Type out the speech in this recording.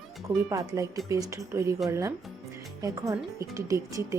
খুবই পাতলা একটি পেস্ট তৈরি করলাম। এখন একটি ডেকচিতে